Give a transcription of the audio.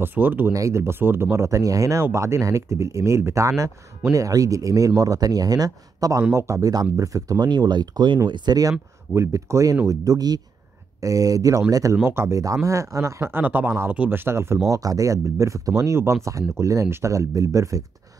Password ونعيد ال password مرة تانية هنا، وبعدين هنكتب الإيميل بتاعنا ونعيد الإيميل مرة تانية هنا. طبعا الموقع بيدعم Perfect Money و Litecoin و Ethereum والبيتكوين والدوجي، دي العملات اللي الموقع بيدعمها. أنا طبعا على طول بشتغل في المواقع ديت بال Perfect Money، وبنصح ان كلنا نشتغل بال Perfect.